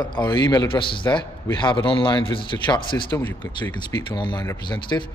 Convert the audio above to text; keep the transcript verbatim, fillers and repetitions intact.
Our email address is there. We have an online visitor chat system, which you can, so you can speak to an online representative.